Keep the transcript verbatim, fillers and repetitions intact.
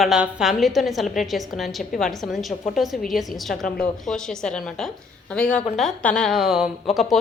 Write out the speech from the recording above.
వాళ్ళ ఫ్యామిలీతోనే సెలబ్రేట్ చేసుకున్నానని చెప్పి వాటికి సంబంధించిన ఫొటోస్, వీడియోస్ ఇన్స్టాగ్రామ్లో పోస్ట్ చేశారనమాట. అవే కాకుండా తన ఒక పోస్ట్.